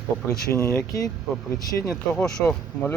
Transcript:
По причині якій? По причині того, що малюю.